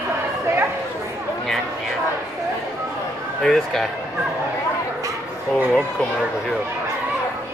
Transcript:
Yeah. Look at this guy. Oh, I'm coming over here.